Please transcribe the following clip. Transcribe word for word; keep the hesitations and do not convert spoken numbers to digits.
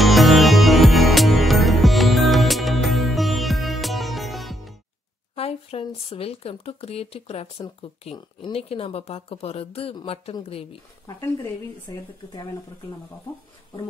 Hi friends, welcome to Creative Crafts and Cooking. இன்றைக்கி நம்ம பார்க்க போகிறது mutton gravy. Mutton gravy செய்யறதுக்கு தேவையான பொருட்கள் நம்ம பார்ப்போம். ஒரு